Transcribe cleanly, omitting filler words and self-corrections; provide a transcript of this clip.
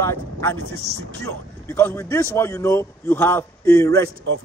And it is secure, because with this one, you know you have a rest of